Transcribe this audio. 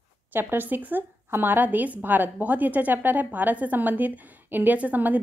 Chapter 6 हमारा देश भारत, बहुत ही अच्छा चैप्टर है, भारत से संबंधित, इंडिया से संबंधित।